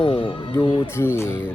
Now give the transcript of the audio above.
อยู่ที่